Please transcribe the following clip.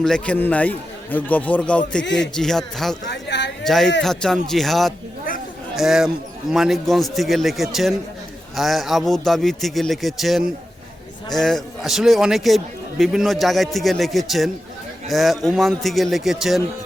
লেখেন নাই। গফরগাঁও থেকে জাহিদ হাসান জিহাদ মানিকগঞ্জ থেকে লিখেছেন, আবু ধাবি থেকে লিখেছেন। আসলে অনেকেই বিভিন্ন জায়গায় থেকে লিখেছেন, ওমান থেকে লিখেছেন।